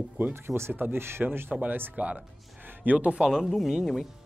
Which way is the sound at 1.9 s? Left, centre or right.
Right.